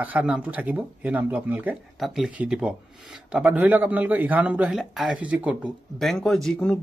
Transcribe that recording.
শাখাৰ নামটো থাকিব, সেই নামটো আপোনালোকে তাত লিখি দিব। তাৰপৰা ধৰি লওক আপোনালোকৰ 11 নম্বৰটো আহিলে IFSC ক'ডটো। বেংকৰ যিকোনো।